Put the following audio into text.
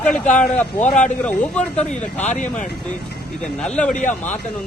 மக்களுக்காக போராடுகிற ஒவ்வொருத்தரும் இதை காரியமா எடுத்து இதை நல்லபடியா மாத்தணும்.